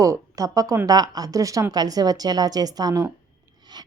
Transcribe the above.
తప్పకుండా అదృష్టం కలిసి వచ్చేలా చేస్తాను.